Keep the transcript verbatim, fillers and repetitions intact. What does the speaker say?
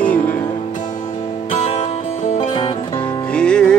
Here.